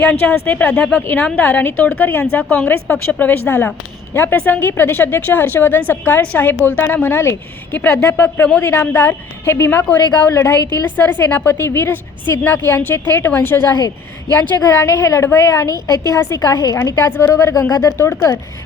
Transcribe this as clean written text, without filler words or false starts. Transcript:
यांच्या हस्ते प्राध्यापक इनामदार आणि तोडकर यांचा काँग्रेस पक्षप्रवेश झाला. या प्रसंगी प्रदेशाध्यक्ष हर्षवर्धन सपकाळ साहेब बोलताना म्हणाले की प्राध्यापक प्रमोद इनामदार हे भीमा कोरेगाव लढाईतील सरसेनापती वीर सिदनाक यांचे थेट वंशज आहेत. यांचे घराणे हे लढवये आणि ऐतिहासिक आहे आणि त्याचबरोबर गंगाधर तोडकर.